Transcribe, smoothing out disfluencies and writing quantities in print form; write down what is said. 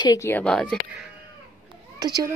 की आवाज़ है। तो चलो।